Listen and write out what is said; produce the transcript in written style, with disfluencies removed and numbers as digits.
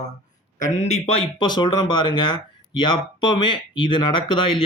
கண்டிப்பாக இப்போ சொல்கிறேன் பாருங்க, எப்பவுமே இது நடக்குதா இல்லையா.